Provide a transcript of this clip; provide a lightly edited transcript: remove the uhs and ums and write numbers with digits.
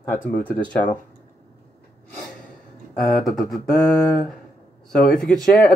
Had to move to this channel. So if you could share a